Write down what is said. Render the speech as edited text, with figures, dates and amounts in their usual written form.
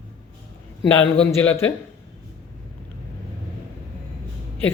নারায়ণগঞ্জ জেলাতে।